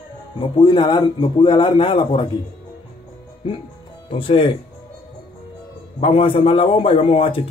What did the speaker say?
No pude alar nada por aquí. Entonces, vamos a desarmar la bomba y vamos a chequear.